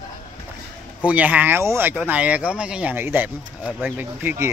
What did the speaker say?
Khu nhà hàng ăn uống ở chỗ này có mấy cái nhà nghỉ đẹp ở bên phía kia.